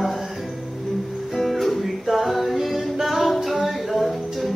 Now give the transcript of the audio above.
ลูกตายืนนับถอยหลังจน